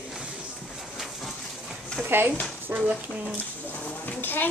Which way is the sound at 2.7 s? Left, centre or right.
Right.